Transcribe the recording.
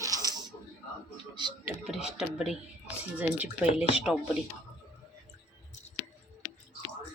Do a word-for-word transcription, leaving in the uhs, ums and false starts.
Strawberry, strawberry, सीझनची पहिले strawberry.